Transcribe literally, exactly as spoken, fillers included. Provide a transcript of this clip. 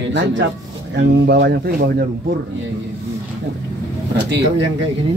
Nancap yang bawahnya yang bawahnya lumpur. Iya, iya, iya. Berarti Kalau yang kayak gini.